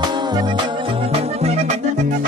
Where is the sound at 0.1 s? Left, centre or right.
Centre.